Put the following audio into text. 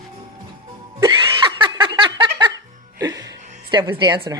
Steph was dancing.